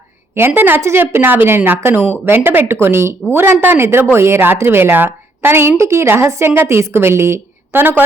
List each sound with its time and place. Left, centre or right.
0.3 s a woman's voice: right